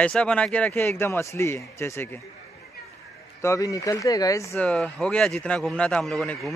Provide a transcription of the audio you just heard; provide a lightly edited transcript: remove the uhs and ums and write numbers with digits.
ऐसा बना के रखे एकदम असली है जैसे कि। तो अभी निकलते हैं गाइस, हो गया जितना घूमना था हम लोगों ने घूम।